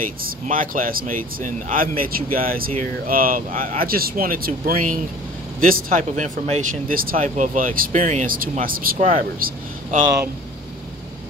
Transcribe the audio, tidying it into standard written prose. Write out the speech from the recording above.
My classmates, and I've met you guys here. I just wanted to bring this type of information, this type of experience to my subscribers.